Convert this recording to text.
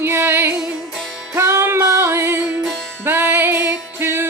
Yeah, come on back to.